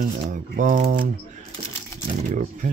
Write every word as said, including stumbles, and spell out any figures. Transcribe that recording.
Alec Bohm, New York.